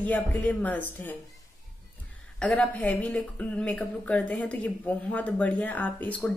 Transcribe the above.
ये आपके लिए मस्ट है। अगर आप heavy makeup look करते हैं तो ये बहुत बढ़िया है, आप इसको।